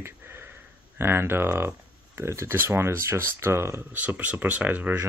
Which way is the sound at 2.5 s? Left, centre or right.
Right.